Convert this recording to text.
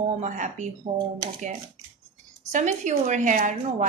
A happy home, okay? Some of you over here, I don't know why.